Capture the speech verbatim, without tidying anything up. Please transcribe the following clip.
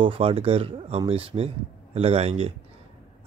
फाड़ कर हम इसमें लगाएंगे।